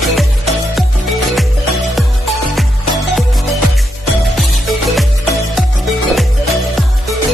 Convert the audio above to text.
(no speech)